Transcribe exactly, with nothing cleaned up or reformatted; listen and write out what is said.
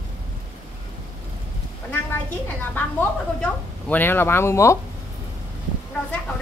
Mình ăn đây chiếc này là ba mươi mốt đó cô chú. Quỳnh eo là ba mươi mốt. Đo sát.